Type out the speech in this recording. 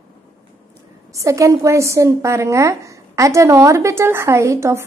Second question பாருங்க. At an orbital height of